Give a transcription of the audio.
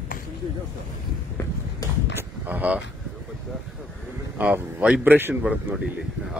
ಆಹಾ, ಆ ವೈಬ್ರೇಷನ್ ಬರುತ್ತೆ ನೋಡಿ ಇಲ್ಲಿ.